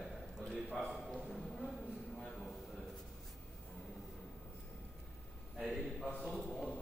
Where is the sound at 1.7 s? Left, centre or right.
Centre.